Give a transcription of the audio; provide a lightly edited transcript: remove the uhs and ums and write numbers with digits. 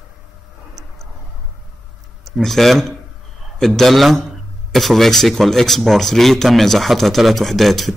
مثال: الدالة f of x equal x power 3 تم إزاحتها 3 وحدات في.